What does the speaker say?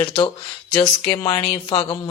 എടുത്തു. ജോസ് കെ മാണി വിഭാഗം.